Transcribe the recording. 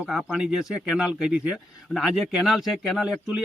આ પાણી જે છે કેનાલ કરી છે અને આ જે કેનાલ છે, કેનાલ એકચ્યુઅલી.